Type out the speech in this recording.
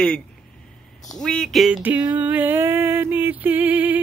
We can do anything.